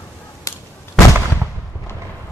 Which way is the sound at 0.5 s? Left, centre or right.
Left.